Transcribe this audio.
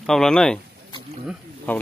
Phabla nai?